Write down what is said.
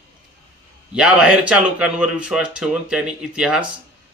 या बाहेरच्या लोकांवर विश्वास ठेवून त्यांनी इतिहास.